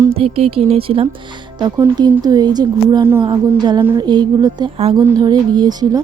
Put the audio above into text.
থেকে কিনেছিলাম, তখন কিন্তু এই যে ঘুরানো আগুন জ্বালানোর এইগুলোতে আগুন ধরে গিয়েছিল।